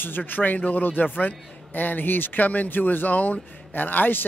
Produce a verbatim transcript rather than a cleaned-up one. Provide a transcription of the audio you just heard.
Are trained a little different, and he's come into his own. And I say.